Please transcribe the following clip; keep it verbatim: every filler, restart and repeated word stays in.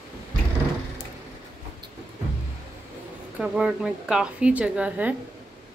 Cupboard में काफ़ी जगह है।